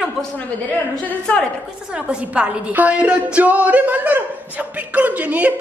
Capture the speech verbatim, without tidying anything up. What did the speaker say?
Non possono vedere la luce del sole, per questo sono così pallidi. Hai ragione, ma allora sei un piccolo genietto.